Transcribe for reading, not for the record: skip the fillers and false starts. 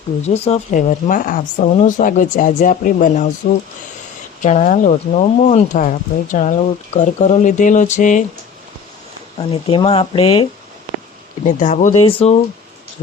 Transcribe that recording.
ગુજુ ફ્લેવરમાં આપ સૌનું સ્વાગત છે. આજે આપણે બનાવશું ચણા લોટનો મોહનથાળ. આપણે ચણા લોટ કરકરો લીધેલો છે અને તેમાં આપણે એને ધાબો દઈશું.